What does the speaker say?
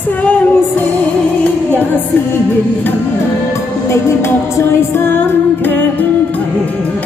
相識也是緣分，你莫再三強求。